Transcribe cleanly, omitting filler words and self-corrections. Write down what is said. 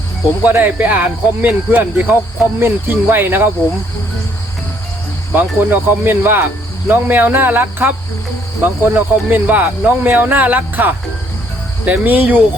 ผมก็ได้ไปอ่านคอมเมนต์เพื่อนที่เขาคอมเมนต์ทิ้งไว้นะครับผม บางคนก็คอมเมนต์ว่าน้องแมวน่ารักครับ บางคนก็คอมเมนต์ว่าน้องแมวน่ารักค่ะ แต่มีอยู่